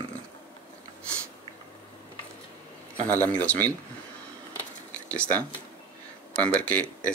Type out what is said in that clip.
Una Lamy 2000, que aquí está. Pueden ver que